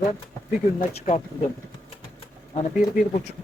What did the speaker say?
Bir günle çıkarttım. Hani 1-1,5.